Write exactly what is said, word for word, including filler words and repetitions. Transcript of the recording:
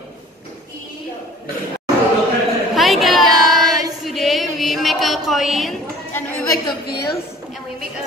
Hi guys, today we make a coin and we make the bills and we make a